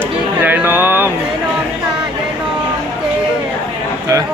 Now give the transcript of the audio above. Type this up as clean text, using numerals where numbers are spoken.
ยายน้อม ยายนอมค่ะยายนอมเจ ฮะ